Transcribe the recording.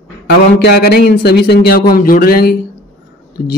अब हम क्या करेंगे, इन सभी संख्याओं को हम जोड़ लेंगे। तो।